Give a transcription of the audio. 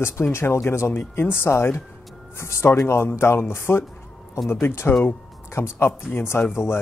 The spleen channel again is on the inside, starting on down on the foot, on the big toe, comes up the inside of the leg.